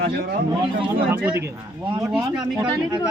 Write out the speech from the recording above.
নোটিশটা আমি কাল।